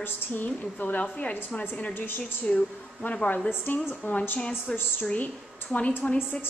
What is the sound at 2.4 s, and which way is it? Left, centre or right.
Speech, left.